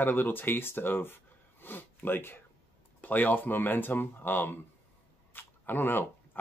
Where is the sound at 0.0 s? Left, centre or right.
Left.